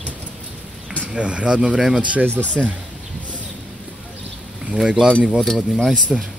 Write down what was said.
Evo, radno vreme od 6 do 7. Ovo je glavni vodovodni majstor.